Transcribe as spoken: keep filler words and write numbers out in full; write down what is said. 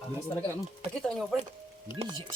Ahas talaga ano? Nakita niyo, Brad. Hindi.